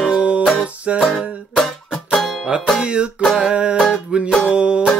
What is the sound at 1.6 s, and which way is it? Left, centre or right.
Music, centre.